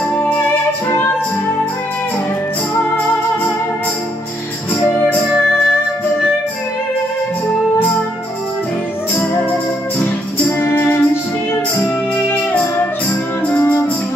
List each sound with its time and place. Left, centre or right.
10.6 s music: left
12.3 s music: left